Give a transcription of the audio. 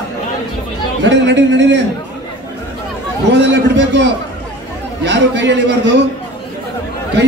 ನಡೀರಿ ನಡೀರಿ ನಡೀರಿ, ಹೋದೆಲ್ಲ ಬಿಡ್ಬೇಕು, ಯಾರು ಕೈ ಎಳಿಬಾರ್ದು. ಕೈ.